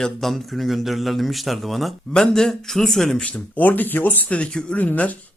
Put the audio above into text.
Dandik ürünü gönderirler demişlerdi bana. Ben de şunu söylemiştim. Oradaki o sitedeki ürünler